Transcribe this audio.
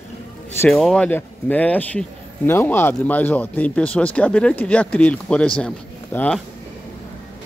Você olha, mexe, não abre, mas ó, tem pessoas que abrem aqui de acrílico, por exemplo, tá?